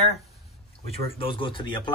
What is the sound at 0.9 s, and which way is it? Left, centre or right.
Speech, centre.